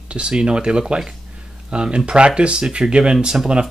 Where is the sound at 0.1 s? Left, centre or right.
Centre.